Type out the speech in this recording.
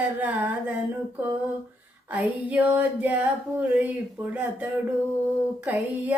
రాదనుకో. అయోధ్యపురి ఇప్పుడతడు కయ్య.